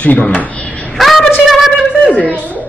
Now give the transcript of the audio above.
Cheat on me. How I'ma cheat on rock, paper, scissors?